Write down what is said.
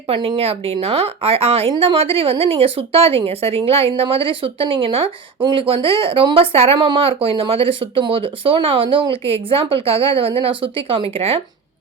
பண்ணீங்க அப்படின்னா இந்த மாதிரி வந்து நீங்கள் சுற்றாதீங்க, சரிங்களா? இந்த மாதிரி சுற்றுனீங்கன்னா உங்களுக்கு வந்து ரொம்ப சிரமமாக இருக்கும் இந்த மாதிரி சுற்றும் போது. ஸோ நான் வந்து உங்களுக்கு எக்ஸாம்பிளுக்காக அதை வந்து நான் சுற்றி காமிக்கிறேன்.